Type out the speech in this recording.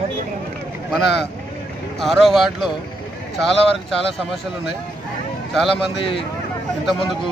మన 6వ వార్డులో చాలా వరకు చాలా సమస్యలు ఉన్నాయి. చాలామంది ఇంతకుముందుకు.